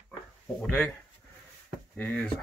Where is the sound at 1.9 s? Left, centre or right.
Centre.